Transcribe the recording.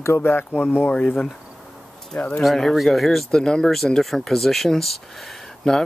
Go back one more even. Yeah, there's. All right, here we go. Here's the numbers in different positions. Now